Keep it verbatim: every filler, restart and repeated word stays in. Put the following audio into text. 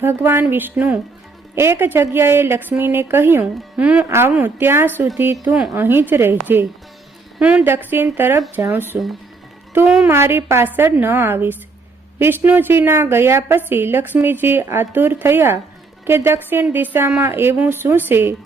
ભગવાન વિષ્ણુ એક જગ્યાએ લક્ષ્મીને કહ્યું, હું આવું ત્યાં સુધી તું અહીં જ રહેજે. હું દક્ષિણ તરફ જાઉં છું, તું મારી પાછળ ન આવીશ. વિષ્ણુજીના ગયા પછી લક્ષ્મીજી આતુર થયા કે દક્ષિણ દિશામાં એવું શું છે?